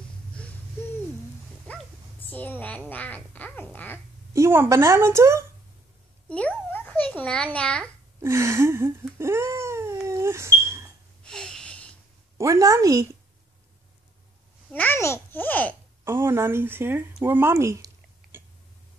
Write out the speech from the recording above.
You want banana too? No, quick, Nana. Where Nani? Nani here. Oh, Nani's here. Where Mommy?